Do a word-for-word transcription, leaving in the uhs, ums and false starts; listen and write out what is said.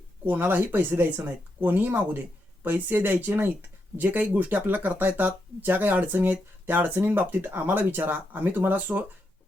कोणालाही पैसे द्यायचे नाहीत. कोणीही मागू दे, पैसे द्यायचे नाहीत. जे काही गोष्टी आपल्याला करता येतात, ज्या काही अडचणी आहेत, त्या अडचणींबाबतीत आम्हाला विचारा. आम्ही तुम्हाला सो.